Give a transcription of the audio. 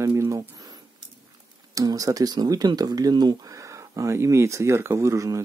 Minnow. Соответственно, вытянута в длину, имеется ярко выраженная.